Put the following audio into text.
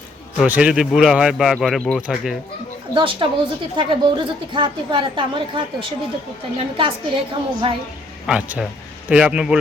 তো সে যদি বুড়া হয় বা ঘরে বউ থাকে? 10টা বউ যদি থাকে, বউরে যদি খাওয়াতে পারে, তা আমার খাওয়াতে অসুবিধা করতে না, আমি কাজ করে খামো ভাই। আচ্ছা, তো এই আপনি।